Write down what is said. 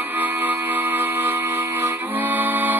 (no speech)